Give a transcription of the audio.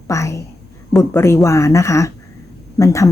ไป บุตรบริวารนะคะ มันทำ